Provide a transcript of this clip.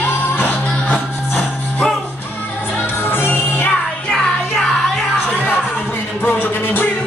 Boom. Yeah. Check it out, give me weed and brew, you give me weed.